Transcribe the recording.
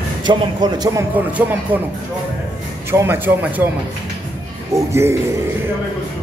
Choma mkono, choma mkono, choma mkono. Choma, choma, choma. Oh yeah.